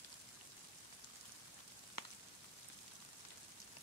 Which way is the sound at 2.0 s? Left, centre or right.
Left.